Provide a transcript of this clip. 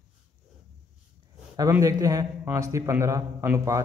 अब हम देखते हैं 5 3 15 अनुपात।